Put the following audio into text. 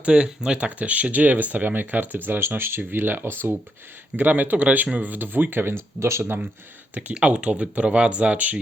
No i tak też się dzieje, wystawiamy karty w zależności, w ile osób gramy. Tu graliśmy w dwójkę, więc doszedł nam taki autowyprowadzacz.